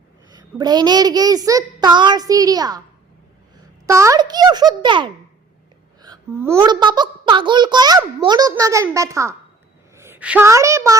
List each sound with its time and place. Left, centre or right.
0.3 s a child's voice: centre
3.8 s a child's voice: centre